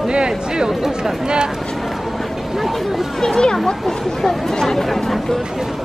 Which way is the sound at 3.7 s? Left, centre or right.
Centre.